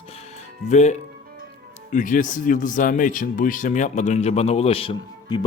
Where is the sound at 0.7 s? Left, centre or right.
Left.